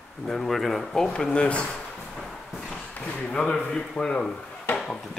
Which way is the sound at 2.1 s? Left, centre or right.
Centre.